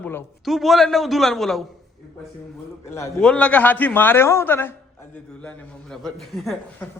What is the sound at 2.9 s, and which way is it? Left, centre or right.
A man's voice, centre.